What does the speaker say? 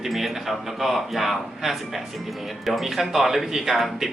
ติเมตรนะครับ แล้วก็ยาว 58เซนติเมตรเดี๋ยวมีขั้นตอนและวิธีการติด